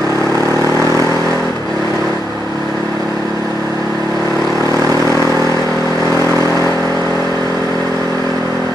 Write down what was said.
(no speech)